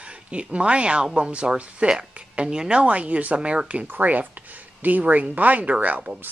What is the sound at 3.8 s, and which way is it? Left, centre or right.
Speech, right.